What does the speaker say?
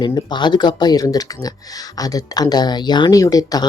நின்று பாதுகாப்பாக இருந்திருக்குங்க. அதை அந்த யானையோடைய.